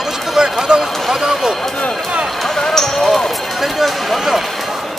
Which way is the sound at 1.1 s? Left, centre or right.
Centre.